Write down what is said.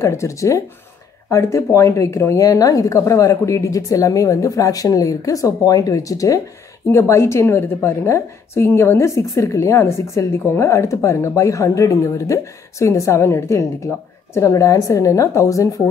கிடச்சிருச்சு. அடுத்து பாயிண்ட் வைக்கிறோம். ஏன்னா இதுக்கப்புறம் வரக்கூடிய டிஜிட்ஸ் எல்லாமே வந்து ஃப்ராக்ஷனில் இருக்குது. ஸோ பாயிண்ட் வச்சுட்டு இங்கே பை 10 வருது பாருங்கள். ஸோ இங்கே வந்து 6 இருக்கு இல்லையா, அந்த 6 எழுதிக்கோங்க. அடுத்து பாருங்கள், பை 100 இங்கே வருது. ஸோ இந்த 7 எடுத்து எழுதிக்கலாம். ஸோ நம்மளோட ஆன்சர் என்னென்னா 1400.